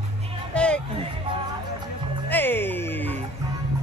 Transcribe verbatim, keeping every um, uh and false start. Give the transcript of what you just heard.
Hey. Hey.